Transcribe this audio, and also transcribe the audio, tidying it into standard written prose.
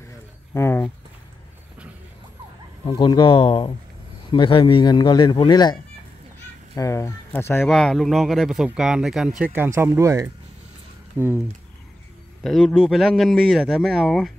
บางคนก็ ไม่ค่อยมีเงินก็เล่นพวกนี้แหละ อาศัยว่าลูกน้องก็ได้ประสบการณ์ในการเช็คการซ่อมด้วย แต่ดูไปแล้วเงินมีแหละแต่ไม่เอา